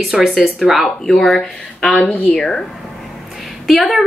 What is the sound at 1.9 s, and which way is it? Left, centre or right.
Speech, left.